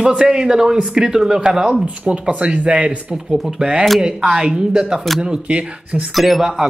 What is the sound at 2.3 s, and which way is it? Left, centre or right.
Speech, right.